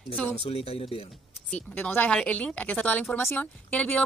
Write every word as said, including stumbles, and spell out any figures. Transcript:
Les dejamos un link ahí en el video, ¿no? Sí, les vamos a dejar el link, aquí está toda la información y en el video.